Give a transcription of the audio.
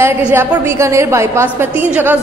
शहर के जयपुर बीकानेर बाईपास पर 3 जगह।